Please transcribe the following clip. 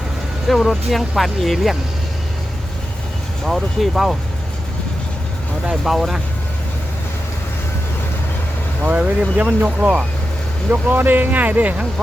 เจ้ารถยังปั่นเอเลี่ยน เบาทุกพี่เบา เอาได้เบานะ เบาไปเดี๋ยวมันยกล้อ ยกล้อได้ง่ายดิทั้ง